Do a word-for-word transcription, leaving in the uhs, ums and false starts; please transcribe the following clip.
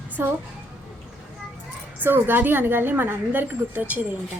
So so Ugadi అనగానే మనందరికీ గుర్తొచ్చేది ఏంటంటే.